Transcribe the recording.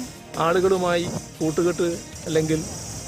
ആളുകളുമായി കൂട്ടുകെട്ട് അല്ലെങ്കിൽ